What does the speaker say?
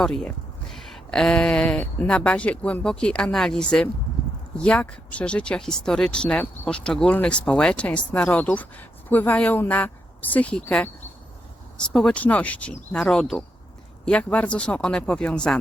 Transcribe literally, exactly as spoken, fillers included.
Na bazie głębokiej analizy, jak przeżycia historyczne poszczególnych społeczeństw, narodów wpływają na psychikę społeczności, narodu, jak bardzo są one powiązane.